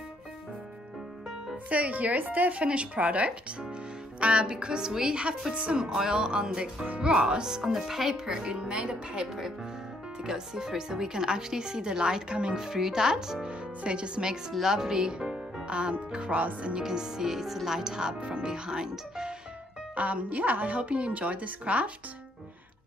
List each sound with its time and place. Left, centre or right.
1.7 s a woman's voice: right
5.8 s speech: centre
8.3 s speech: right
12.5 s speech: centre
13.5 s speech: right
16.8 s speech: centre
20.0 s a woman's voice: right